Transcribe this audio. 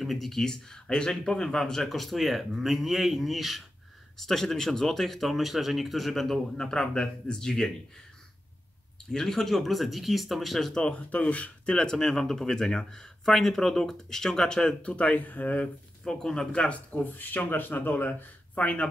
Dickies. A jeżeli powiem Wam, że kosztuje mniej niż 170 zł, to myślę, że niektórzy będą naprawdę zdziwieni. Jeżeli chodzi o bluzę Dickies, to myślę, że to już tyle, co miałem Wam do powiedzenia. Fajny produkt, ściągacze tutaj wokół nadgarstków, ściągacz na dole, fajna.